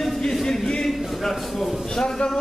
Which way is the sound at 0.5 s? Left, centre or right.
Left.